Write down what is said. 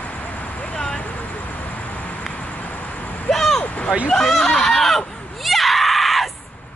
We're going. Go! Are you kidding me? Go! Yes!